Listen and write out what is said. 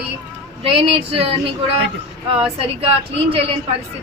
డ్రైనేజ్ని కూడా సరిగ్గా క్లీన్ చేయలేని పరిస్థితి.